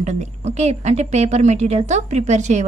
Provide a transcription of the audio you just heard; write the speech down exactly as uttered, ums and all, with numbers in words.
ఉంటుంది. ఓకే, అంటే paper మెటీరియల్తో prepare చేయబడుతుంది.